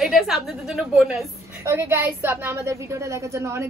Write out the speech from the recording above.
এটা হচ্ছে আপনাদের জন্য bonus. Okay guys, তো আপনারা আমাদের ভিডিওটা দেখার জন্য অনেক।